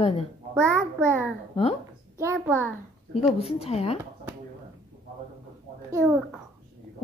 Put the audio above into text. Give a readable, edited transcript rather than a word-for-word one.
이거는? 바바. 어? 야바. 이거 무슨 차야? 이거.